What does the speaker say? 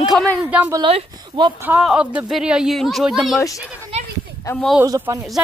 Comment down below what part of the video you enjoyed the most and what was the funniest.